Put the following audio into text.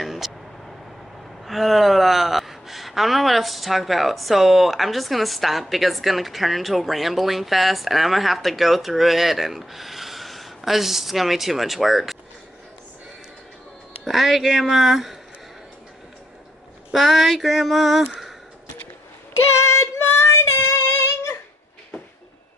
I don't know what else to talk about, so I'm just going to stop because it's going to turn into a rambling fest and I'm going to have to go through it, and it's just going to be too much work. Bye, Grandma. Bye, Grandma. Good morning!